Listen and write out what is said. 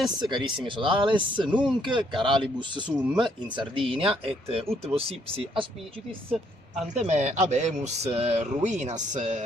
Carissimi sodales, nunc Caralibus sum in Sardinia et ut vos ipsi aspicitis, ante me habemus ruinas.